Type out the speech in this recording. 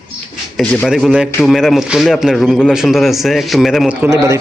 এই যে বাড়িগুলো একটু মেরামত করলে আপনার রুমগুলো সুন্দর আছে, একটু মেরামত করলে বাড়ি।